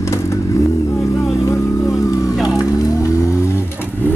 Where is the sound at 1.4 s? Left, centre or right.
Left.